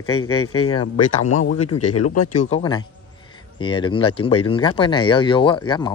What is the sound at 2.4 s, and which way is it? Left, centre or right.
Speech, centre.